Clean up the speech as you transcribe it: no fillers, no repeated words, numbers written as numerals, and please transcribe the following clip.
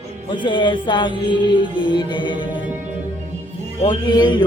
온 세상 이기네. 온 인류.